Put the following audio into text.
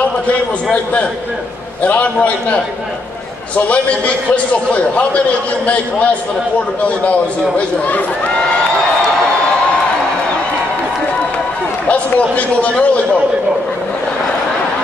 McCain was right then, and I'm right now. So let me be crystal clear. How many of you make less than $250,000 a year? Raise your hand. That's more people than early voting.